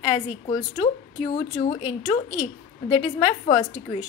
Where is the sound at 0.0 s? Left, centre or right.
Left.